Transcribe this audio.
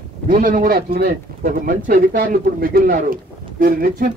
వీళ్ళను కూడా అట్లనే ఒక మంచి అధికారులు ఇప్పుడు మిగిలినారు. వీరు నిశ్చింత.